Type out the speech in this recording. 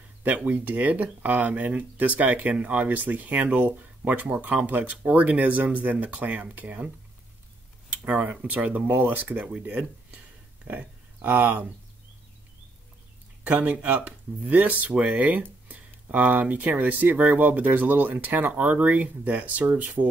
that we did. And this guy can obviously handle much more complex organisms than the clam can. Or, I'm sorry, the mollusk that we did. Okay. Coming up this way, you can't really see it very well, but there's a little antenna artery that serves for